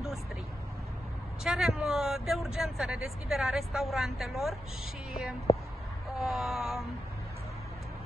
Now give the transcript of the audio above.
Industrii. Cerem de urgență redeschiderea restaurantelor și